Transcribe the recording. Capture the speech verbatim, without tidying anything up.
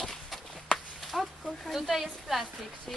Tutaj jest plastik, czyli